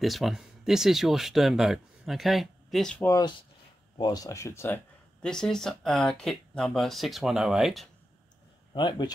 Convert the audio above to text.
This one. This is your Sturmboat. Okay, this was I should say. This is kit number 6108, right, which